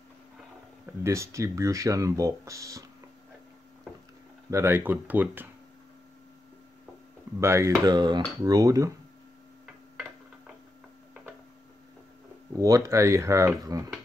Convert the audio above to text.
distribution box that I could put by the road. What I have